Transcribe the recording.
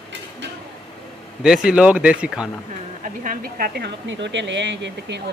देसी लोग देसी खाना। हाँ, अभी हम भी खाते हैं, हम अपनी रोटियां ले आए हैं, ये देखें। और।